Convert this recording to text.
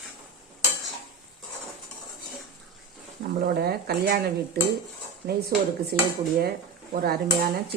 நம்மளோட கல்யாண வீட்டு நெய் சோறுக்கு செய்யக்கூடிய ஒரு அருமையான.